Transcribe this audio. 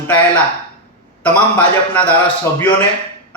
ચૂંટાયેલા તમામ ભાજપના ધારાસભ્યોને.